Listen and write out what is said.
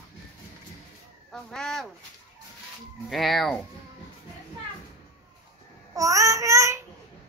Con heo. Heo.